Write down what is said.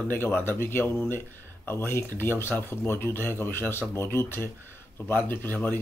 करने का वादा भी किया उन्होंने। अब वहीं डीएम साहब खुद मौजूद हैं, कमिश्नर साहब मौजूद थे। तो बाद में फिर हमारी।